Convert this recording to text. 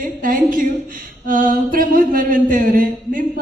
Thank you. Pramod Maravanthe ಅವರೇ, ನಿಮ್ಮ.